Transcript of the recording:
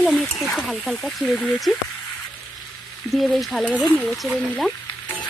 আমি একটু একটু হালকা হালকা ছিঁড়ে দিয়েছি, দিয়ে বেশ ভালোভাবে নেড়ে চেড়ে নিলাম।